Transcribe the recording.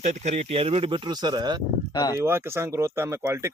ಖರಿ ಇಟ್ಟು ಎರ್ಬಿಡ್ ಬಿಟ್ರು ಸರ್, ಯುವ ಕಿಸಾನ್ ಗ್ರೋತ್ ಅನ್ನೋ ಕ್ವಾಲಿಟಿ.